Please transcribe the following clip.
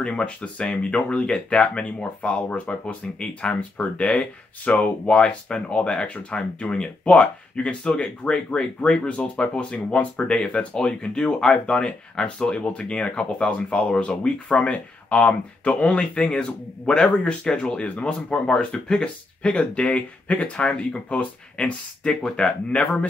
Pretty much the same. You don't really get that many more followers by posting 8 times per day, so why spend all that extra time doing it? But you can still get great, great, great results by posting once per day if that's all you can do. I've done it. I'm still able to gain a couple thousand followers a week from it. The only thing is, whatever your schedule is, the most important part is to pick a day, pick a time that you can post, and stick with that. Never miss